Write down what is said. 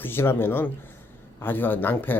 부실하면은 아주 낭패.